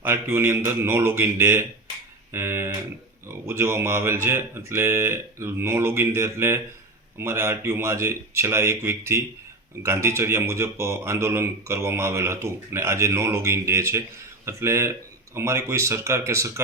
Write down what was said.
આરટીઓની અંદર નો login day ઉજવવામાં આવેલ છે. એટલે નો લોગિન ડે એટલે અમારે આરટીઓમાં આજે છેલ્લા એક વીકથી ગાંધીચર્યા મુજબ આંદોલન કરવામાં આવેલ હતું અને આજે નો લોગિન ડે છે. એટલે અમારી કોઈ સરકાર કે સરકાર.